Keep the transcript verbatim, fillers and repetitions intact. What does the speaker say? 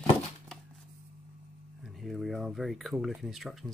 And here we are, very cool looking instructions.